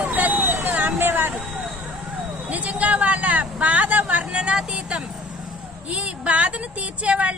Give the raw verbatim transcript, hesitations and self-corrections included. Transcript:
బ్రతుకులు అమ్మేవారు. నిజంగా వాళ్ళ బాధ వర్ణనాతీతం. ఈ బాధను తీర్చేవాళ్ళు.